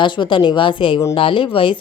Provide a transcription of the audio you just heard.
శాశ్వత నివాసి అయి ఉండాలి. వయసు.